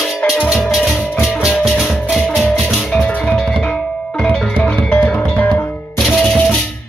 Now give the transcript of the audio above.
(no speech)